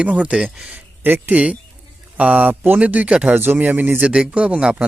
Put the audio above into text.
এই মুহূর্তে একটি 1.75 কাঠার জমি আমি নিজে দেখব এবং আপনার।